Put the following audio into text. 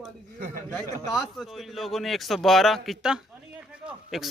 तो इन लोगों ने 112 कितना?